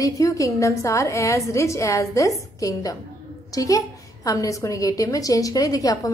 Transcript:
Few kingdoms are as rich as this kingdom. ठीक है, हमने इसको निगेटिव में चेंज करें। देखिए।